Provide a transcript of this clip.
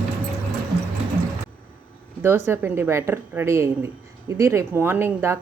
దోశ పిండి batter ready అయింది. ఇది రేపు మార్నింగ్ దాకా.